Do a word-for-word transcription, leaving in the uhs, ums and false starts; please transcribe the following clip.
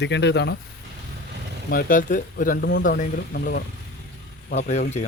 ശ്രദ്ധിക്കേണ്ടത് ഇതാണ്, മഴക്കാലത്ത് ഒരു രണ്ട് മൂന്ന് തവണയെങ്കിലും നമ്മൾ വളപ്രയോഗം ചെയ്യണം.